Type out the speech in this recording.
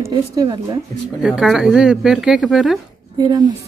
டேஸ்டே வரல. இது பேர் கேக்கு பேர்? திராமிசு.